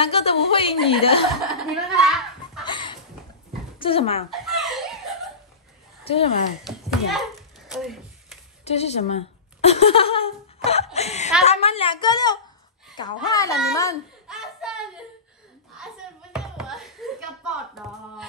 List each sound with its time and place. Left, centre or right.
0.0 s a woman's voice: centre
1.5 s speech: centre
2.6 s chicken: centre
3.8 s a woman's voice: centre
4.3 s laughter: centre
6.1 s a woman's voice: centre
6.6 s a sound: centre
8.6 s a woman's voice: centre
14.2 s a sound: centre
16.3 s a sound: centre